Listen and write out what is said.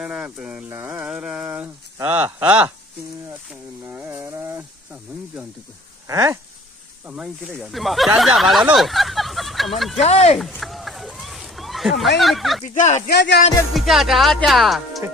हाँ, हाँ। हैं? चल जा, वाला लो। अमन क्या है? मैं पीछे हट जा, जा, पीछे हटा, हटा।